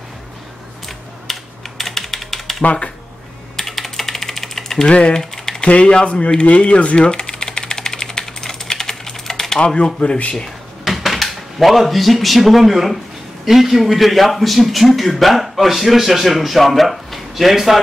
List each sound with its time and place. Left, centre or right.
0.8 s ratchet: centre
2.6 s speech: left
3.5 s typing: centre
4.8 s speech: left
5.2 s typing: centre
5.7 s typing: left; by 9.6 s centre
9.6 s speech: left
10.8 s a man's voice: centre